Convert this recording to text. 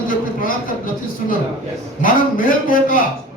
చెప్పి ప్రణాళిక రచిస్తున్నారు. మనం మేల్కోక.